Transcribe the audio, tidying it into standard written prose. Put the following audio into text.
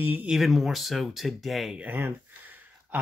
Even more so today. And